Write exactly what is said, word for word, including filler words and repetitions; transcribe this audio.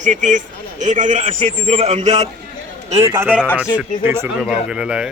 आठशे तीस, एक हजार आठशे तीस रुपये अमजद, एक हजार आठशे तीस रुपये भाव गेलेला आहे.